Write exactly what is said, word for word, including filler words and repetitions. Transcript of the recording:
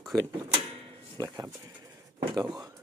ขึ้น นะครับ ก็